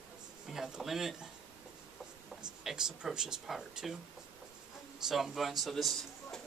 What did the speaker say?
We have the limit as x approaches pi over 2. So this.